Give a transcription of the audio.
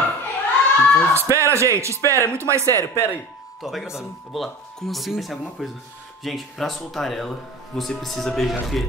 Espera, gente, espera, é muito mais sério. Pera aí. Tô, vai gravando, eu vou lá. Como assim? Vou pensar em alguma coisa. Gente, pra soltar ela, você precisa beijar a Pietra.